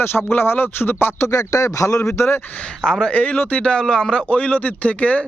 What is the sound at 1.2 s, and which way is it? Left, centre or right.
Speech, left.